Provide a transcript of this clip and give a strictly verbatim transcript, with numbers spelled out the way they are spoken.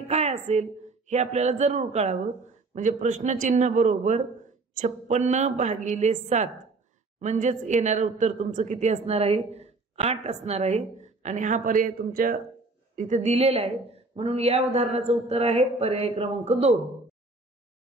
काय असेल हे आपल्याला जरूर कळावं. म्हणजे प्रश्नचिन्ह बरोबर छप्पन्न भागिले सात म्हणजेच येणारं उत्तर तुमचं किती असणार आहे? आठ असणार आहे. आणि हा पर्याय तुमच्या इथे दिलेला आहे, म्हणून या उदाहरणाचं उत्तर आहे पर्याय क्रमांक दोन.